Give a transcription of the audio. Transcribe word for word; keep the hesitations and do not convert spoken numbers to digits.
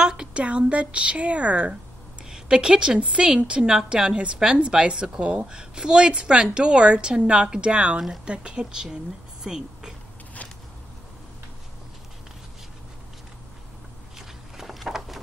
Knock down the chair. The kitchen sink to knock down his friend's bicycle. Floyd's front door to knock down the kitchen sink.